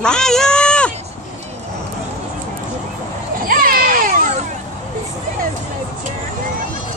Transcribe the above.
Mariah! Yes! Yes, baby girl.